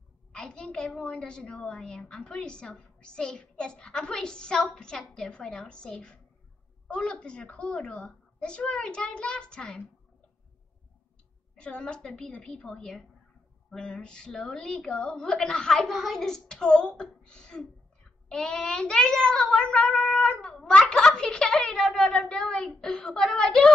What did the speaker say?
I think everyone doesn't know who I am. I'm pretty safe. Yes, I'm pretty self-protective right now. Safe. Oh, look, there's a corridor. This is where I died last time. So there must be the people here. We're gonna slowly go. We're gonna hide behind this tote. And there's another one. Run, run, run. Back up, you can't. I don't know what I'm doing. What am I doing?